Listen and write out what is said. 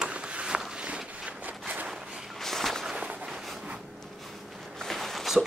So